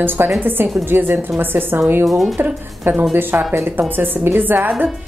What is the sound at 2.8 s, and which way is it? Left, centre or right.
A woman's voice, right.